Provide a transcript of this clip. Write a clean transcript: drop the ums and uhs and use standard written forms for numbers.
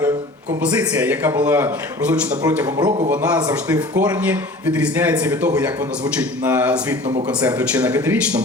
Композиція, яка була розучена протягом року, вона завжди в корні відрізняється від того, як вона звучить на звітному концерту чи на академічному.